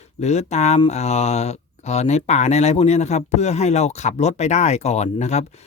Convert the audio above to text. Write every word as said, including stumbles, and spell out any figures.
หรือตามเอ่อเอ่อในป่าในอะไรพวกนี้นะครับ เพื่อให้เราขับรถไปได้ก่อนนะครับ